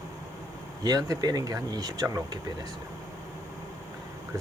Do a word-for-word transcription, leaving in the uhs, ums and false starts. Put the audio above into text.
얘한테 빼낸 게 한 이십 장 넘게 빼냈어요.